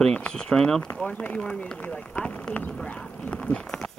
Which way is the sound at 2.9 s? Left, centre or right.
Left.